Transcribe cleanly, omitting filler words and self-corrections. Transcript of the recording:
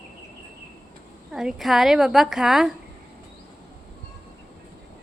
अरे खा रे बाबा, खा.